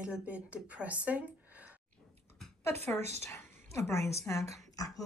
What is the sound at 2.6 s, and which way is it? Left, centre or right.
A woman's voice, left.